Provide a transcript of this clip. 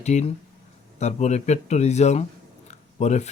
তারপরে পেট্রোলিজম, পরে।